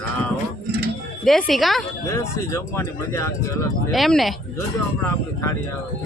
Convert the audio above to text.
હા હો. દેશી કા? દેશી જમવાની મજા આખી અલગ છે. એમને. જોજો, હમણાં આપણી થાળી આવે.